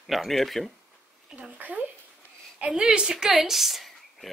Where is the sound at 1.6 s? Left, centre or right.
Right.